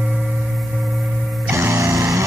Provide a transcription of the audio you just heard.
(no speech)